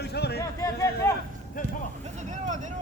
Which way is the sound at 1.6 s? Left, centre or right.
Left.